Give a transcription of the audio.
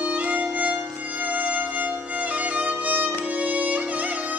(no speech)